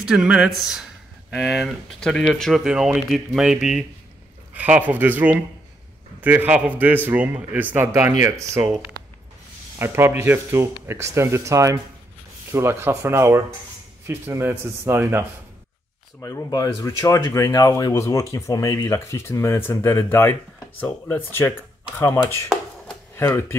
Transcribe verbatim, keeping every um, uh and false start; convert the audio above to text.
fifteen minutes, and to tell you the truth, I only did maybe half of this room. The half of this room is not done yet, so I probably have to extend the time to like half an hour. fifteen minutes, it's not enough. So my Roomba is recharging right now. It was working for maybe like fifteen minutes and then it died. So let's check how much hair it picked.